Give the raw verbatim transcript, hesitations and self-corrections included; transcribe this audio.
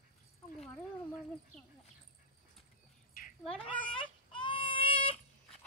அவங்க வடை. வடை.